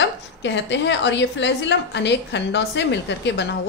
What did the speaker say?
कहते हैं। और ये फ्लैजिलम अनेक खंडों से मिलकर के बना हुआ।